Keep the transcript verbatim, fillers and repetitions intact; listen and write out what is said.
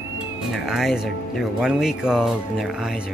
And their eyes are, they're one week old and their eyes are